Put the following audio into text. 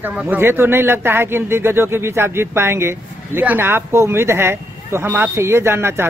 मुझे तो नहीं लगता है कि इन दिग्गजों के बीच आप जीत पाएंगे, लेकिन आपको उम्मीद है तो हम आपसे ये जानना चाहते।